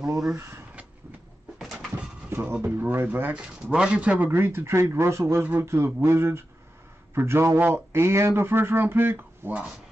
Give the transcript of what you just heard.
Loaders. So I'll be right back. Rockets have agreed to trade Russell Westbrook to the Wizards for John Wall and a first-round pick. Wow.